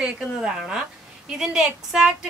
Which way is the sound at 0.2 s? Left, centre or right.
Centre.